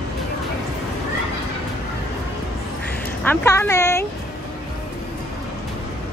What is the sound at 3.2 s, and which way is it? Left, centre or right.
Speech, centre.